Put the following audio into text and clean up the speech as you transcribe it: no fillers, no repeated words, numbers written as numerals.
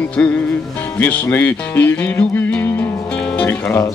Весны или любви прекрасной.